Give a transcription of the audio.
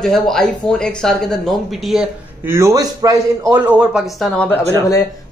जो है वो आईफोन XR के अंदर नॉन पीटी है, lowest price in all over Pakistan हमारे पर अवेलेबल है।